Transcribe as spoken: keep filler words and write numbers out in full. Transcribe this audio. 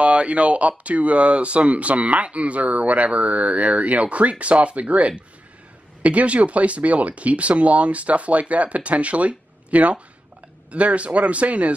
uh, you know, up to uh, some, some mountains or whatever, or, you know, creeks off the grid. It gives you a place to be able to keep some long stuff like that, potentially, you know. There's, what I'm saying is,